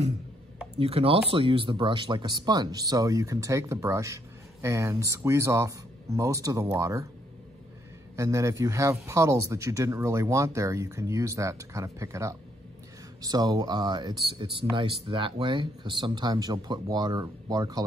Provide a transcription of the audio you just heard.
You can also use the brush like a sponge. So you can take the brush and squeeze off most of the water. And then if you have puddles that you didn't really want there, you can use that to kind of pick it up. So it's nice that way, because sometimes you'll put watercolor